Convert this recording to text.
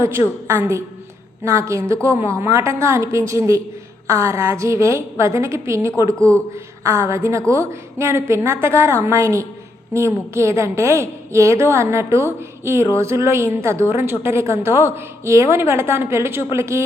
వచ్చు అంది. నాకెందుకో మొహమాటంగా అనిపించింది. ఆ రాజీవే వదినకి పిన్ని కొడుకు, ఆ వదినకు నేను పిన్నత్తగారు అమ్మాయిని. నీ ముక్కు ఏదంటే ఏదో అన్నట్టు ఈ రోజుల్లో ఇంత దూరం చుట్టరికంతో ఏమని వెళతాను పెళ్లి చూపులకి?